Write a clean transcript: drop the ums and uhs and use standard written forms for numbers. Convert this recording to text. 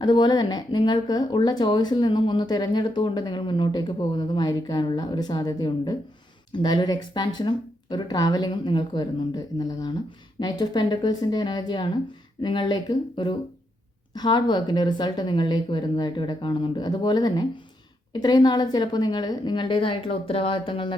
അതുപോലെ തന്നെ നിങ്ങൾക്ക് ഉള്ള ചോയ്സിൽ നിന്നും ഒന്ന് തിരഞ്ഞെടുത്തുകൊണ്ട് നിങ്ങൾ മുന്നോട്ടേക്ക് പോകുന്നതുമായിരിക്കാനുള്ള ഒരു സാധ്യതയുണ്ട്. എന്തായാലും ഒരു എക്സ്പാൻഷനും ഒരു ട്രാവലിങ്ങും നിങ്ങൾക്ക് വരുന്നുണ്ട് എന്നുള്ളതാണ്. നൈറ്റ് ഓഫ് പെൻറ്റക്കിൾസിന്റെ എനർജിയാണ്. നിങ്ങളിലേക്ക് ഒരു ഹാർഡ് വർക്കിന്റെ റിസൾട്ട് നിങ്ങളിലേക്ക് വരുന്നതായിട്ട് ഇവിടെ കാണുന്നുണ്ട്. അതുപോലെ തന്നെ ഇത്രയും നാൾ ചിലപ്പോൾ നിങ്ങൾ നിങ്ങളുടേതായിട്ടുള്ള ഉത്തരവാദിത്തങ്ങൾ.